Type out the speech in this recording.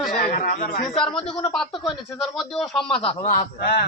ছেঁচার মধ্যে কোনো পার্থক্য নেই, ছেঁচার মধ্যেও সব মাছ আছে।